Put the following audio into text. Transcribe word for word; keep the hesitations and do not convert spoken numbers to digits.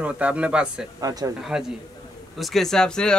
होता है अपने पास से। अच्छा जी। हाँ जी, उसके हिसाब से।